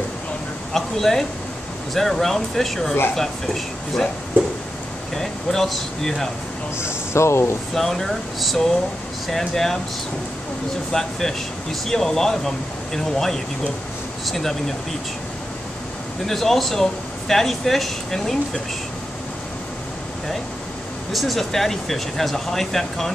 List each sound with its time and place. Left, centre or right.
0.7 s speech: centre
5.1 s speech: centre
7.2 s speech: left
7.7 s speech: centre
10.9 s speech: centre
16.3 s speech: centre
21.1 s speech: centre